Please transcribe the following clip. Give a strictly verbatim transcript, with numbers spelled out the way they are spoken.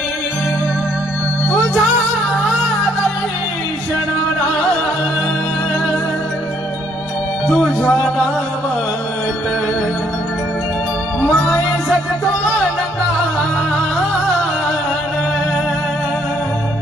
तुझ्या दर्शनाला, तुझ्या नावात माय जगतो आनंदान.